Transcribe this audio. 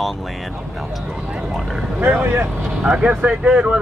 On land, about to go in the water. I guess they did.